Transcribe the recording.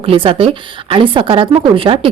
रोखली जाते आणि सकारात्मक ऊर्जा.